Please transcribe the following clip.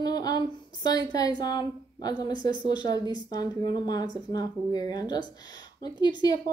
Sanitize, as I say, social distance, wear no mask if not wear, and just keep safe.